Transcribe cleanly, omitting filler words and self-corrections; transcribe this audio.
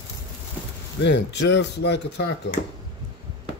Then, just like a taco,